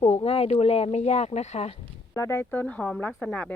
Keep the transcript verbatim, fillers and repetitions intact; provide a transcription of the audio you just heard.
ปลูกง่ายดูแลไม่ยากนะคะ เราได้ต้นหอมลักษณะแบบ